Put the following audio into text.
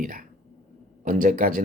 언제까지나.